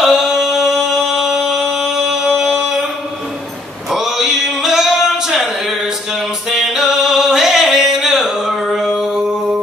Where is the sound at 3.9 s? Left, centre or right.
Centre.